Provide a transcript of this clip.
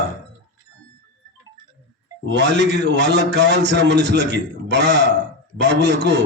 వాళ్ళకి కావాల్సిన మనుషులకి, బడా బాబులకు.